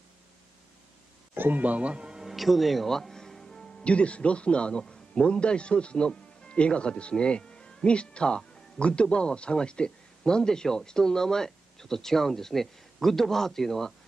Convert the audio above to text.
こんばんは。今日の映画はジュディス・ロスナーの問題小説の映画化ですね。ミスター・グッドバーを探して、何でしょう、人の名前ちょっと違うんですね。グッドバーというのは。